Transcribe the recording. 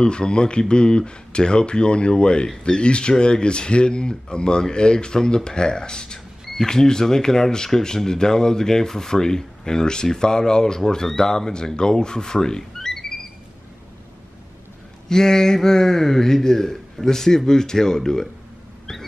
From Monkey Boo to help you on your way. The Easter egg is hidden among eggs from the past. You can use the link in our description to download the game for free and receive $5 worth of diamonds and gold for free. Yay, Boo! He did it. Let's see if Boo's tail will do it.